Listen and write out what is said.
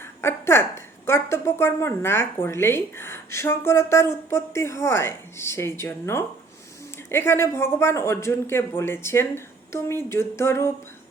অর্থাৎ কর্তব্যকর্ম না করলেই সংকরতার উৎপত্তি হয়। সেই জন্য এখানে ভগবান অর্জুনকে বলেছেন, তুমি যুদ্ধরূপ